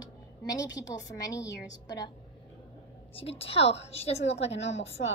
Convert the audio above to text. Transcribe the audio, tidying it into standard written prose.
Many people for many years, but as you can tell, she doesn't look like a normal frog.